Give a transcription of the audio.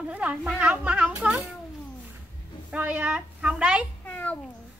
Thử rồi, màu hồng, màu hồng con. Rồi hồng đây. Hồng.